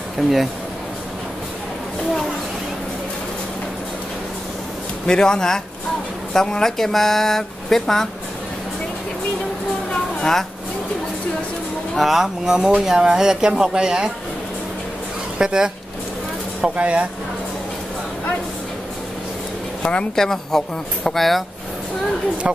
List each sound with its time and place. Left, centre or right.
0.2 s speech: centre
5.0 s speech: centre
12.0 s speech: centre
15.3 s speech: centre
19.8 s speech: left
20.2 s speech: centre